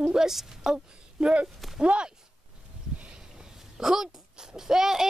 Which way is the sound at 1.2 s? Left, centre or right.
Right.